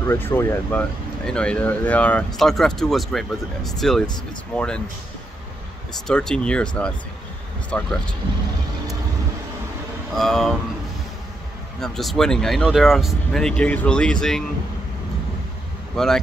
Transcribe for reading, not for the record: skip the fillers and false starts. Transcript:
Retro yet, but anyway, they are. StarCraft 2 was great, but still, it's more than, it's 13 years now, I think. StarCraft 2. I'm just waiting. I know there are many games releasing, but I